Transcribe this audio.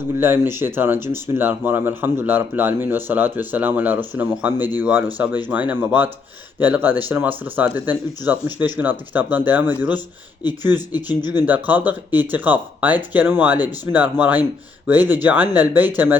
Euzubillahimineşşeytanirracim. Bismillahirrahmanirrahim. Elhamdülillahi Rabbil alemin ve salatu ve selamu ala Resulüne Muhammedi ve aleyhi ve sahbihi ecmaîn. Amma ba'd. Değerli kardeşlerim, Asr-ı Saadet'ten 365 gün adlı kitaptan devam ediyoruz. 202. günde kaldık. İtikaf. Ayet-i kerime ali. Bismillahirrahmanirrahim. Ve ize cealnel beyte.